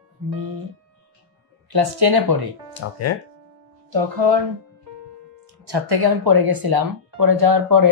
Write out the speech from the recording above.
আমি ক্লাস 10-এ পড়ি। ওকে। তখন ছাদ থেকে আমি পড়ে গেছিলাম। পড়ে যাওয়ার পরে।